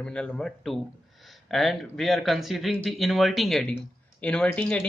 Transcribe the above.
Terminal number 2, and we are considering the inverting adding. Inverting adding.